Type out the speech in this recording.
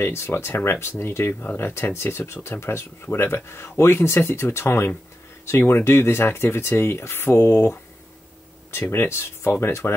It's like 10 reps, and then you do, I don't know, 10 sit-ups or 10 press-ups, whatever. Or you can set it to a time. So you want to do this activity for 2 minutes, 5 minutes, whatever.